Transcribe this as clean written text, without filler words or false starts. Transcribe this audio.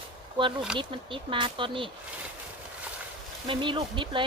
กลัวลูกดิบมันติดมาตอนนี้ ไม่มีลูกดิบเลย